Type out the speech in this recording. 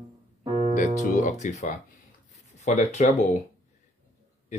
The 2 octave far. For the treble,